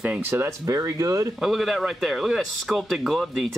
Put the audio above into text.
So that's very good. Oh, look at that right there. Look at that sculpted glove detail.